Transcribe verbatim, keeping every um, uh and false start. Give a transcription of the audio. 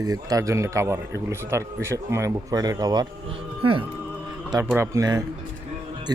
তার জন্য কাভার, এগুলো হচ্ছে তার মানে বুক প্যাডের কাভার। হ্যাঁ, তারপর আপনি।